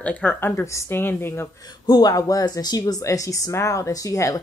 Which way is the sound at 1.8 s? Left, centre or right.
Left.